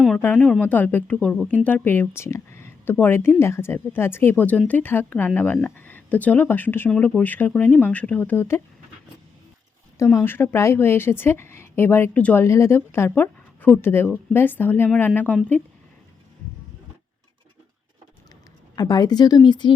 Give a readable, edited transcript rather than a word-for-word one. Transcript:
ওর কারণে ওর মতো অল্প একটু করব, কিন্তু আর পেরে উঠছি না। তো পরের দিন দেখা যাবে। তো আজকে এই পর্যন্তই থাক রান্না বান্না। তো চলো বাসন টাসনগুলো পরিষ্কার করে নিই মাংসটা হতে হতে। তো মাংসটা প্রায় হয়ে এসেছে, এবার একটু জল ঢেলে দেবো, তারপর ফুটতে দেবো, ব্যাস তাহলে আমার রান্না কমপ্লিট। আর বাড়িতে যেহেতু মিস্ত্রি